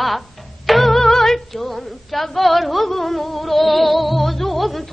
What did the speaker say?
절정자걸 흑음으로.